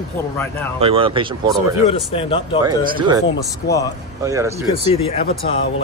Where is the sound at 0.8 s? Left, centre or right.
Centre.